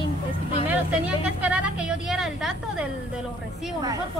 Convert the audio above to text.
Primero tenían que esperar a que yo diera el dato de los recibos, mejor.